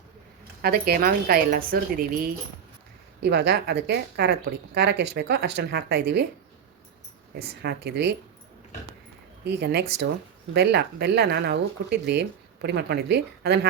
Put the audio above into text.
ಅದಕ್ಕೆ ಮಾವಿನಕಾಯಿ ಎಲ್ಲ ಸುರಿದಿದ್ದೀವಿ. ಇವಾಗ ಅದಕ್ಕೆ ಖಾರದ ಪುಡಿ, ಖಾರಕ್ಕೆ ಎಷ್ಟು ಬೇಕೋ ಅಷ್ಟನ್ನು ಹಾಕ್ತಾಯಿದ್ದೀವಿ. ಎಸ್, ಹಾಕಿದ್ವಿ. ಈಗ ನೆಕ್ಸ್ಟು ಬೆಲ್ಲನ ನಾವು ಕುಟ್ಟಿದ್ವಿ, ಪುಡಿ ಮಾಡ್ಕೊಂಡಿದ್ವಿ, ಅದನ್ನು.